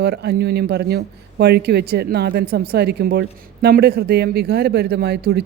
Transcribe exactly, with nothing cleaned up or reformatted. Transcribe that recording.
അവർ അന്യോന്യം പറഞ്ഞു. വഴിക്ക് വെച്ച് നാഥൻ സംസാരിക്കുമ്പോൾ നമ്മുടെ ഹൃദയം വികാരഭരിതമായി തുടി.